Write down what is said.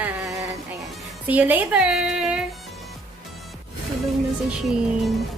Ayan. See you later! Tulog na si Shane.